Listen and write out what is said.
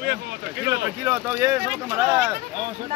Tranquilo, tranquilo, todo bien, somos camaradas. Vamos.